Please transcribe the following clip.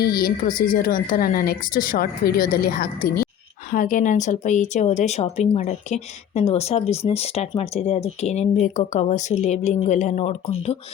ಏನು ಪ್ರೊಸೀಜರು ಅಂತ ನಾನು ನೆಕ್ಸ್ಟ್ ಶಾರ್ಟ್ ವೀಡಿಯೋದಲ್ಲಿ ಹಾಕ್ತೀನಿ. ಹಾಗೆ ನಾನು ಸ್ವಲ್ಪ ಈಚೆ ಹೋದೆ ಶಾಪಿಂಗ್ ಮಾಡೋಕ್ಕೆ. ನಾನು ಹೊಸ ಬಿಸ್ನೆಸ್ ಸ್ಟಾರ್ಟ್ ಮಾಡ್ತಿದ್ದೆ. ಅದಕ್ಕೆ ಏನೇನು ಬೇಕೋ ಕವರ್ಸು, ಲೇಬ್ಲಿಂಗು ಎಲ್ಲ ನೋಡಿಕೊಂಡು.